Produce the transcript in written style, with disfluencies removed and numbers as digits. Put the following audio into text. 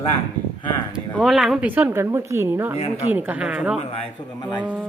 ล่างนี่ห้านี่ละ อ๋อล่างมันไปส้นกันเมื่อกี้นี่เนาะเมื่อกี้นี่ก็หาเนาะ มาหลายสุดกันมาหลาย